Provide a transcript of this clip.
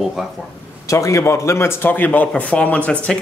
Platform. Talking about limits, talking about performance, let's take